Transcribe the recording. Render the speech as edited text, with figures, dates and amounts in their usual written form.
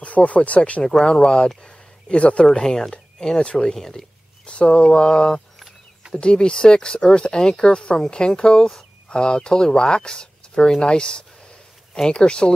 A 4-foot section of ground rod is a third hand, and it's really handy. So the DB6 Earth Anchor from Kencove totally rocks. It's a very nice anchor solution.